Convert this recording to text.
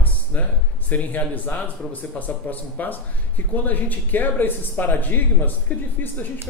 né, serem realizados para você passar para o próximo passo, que quando a gente quebra esses paradigmas, fica difícil da gente.